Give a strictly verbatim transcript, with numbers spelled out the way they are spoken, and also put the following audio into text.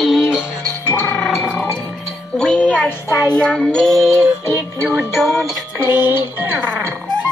We are Siamese, if you don't please.